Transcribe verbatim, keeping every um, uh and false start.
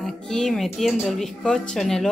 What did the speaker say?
Aquí metiendo el bizcocho en el